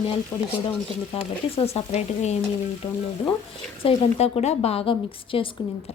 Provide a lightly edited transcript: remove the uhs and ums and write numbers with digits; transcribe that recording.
ధనియాల పొడి కూడా ఉంటుంది కాబట్టి సో సపరేట్గా ఏమీ వేయటం లేదు. సో ఇవంతా కూడా బాగా మిక్స్ చేసుకున్న.